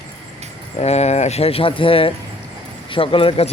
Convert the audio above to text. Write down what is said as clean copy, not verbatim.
সেই সাথে সকলের কাছে।